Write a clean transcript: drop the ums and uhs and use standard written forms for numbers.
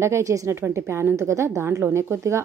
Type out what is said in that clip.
బెండకాయ చేసినటువంటి ప్యాన్ ఉంది కదా, దాంట్లోనే కొద్దిగా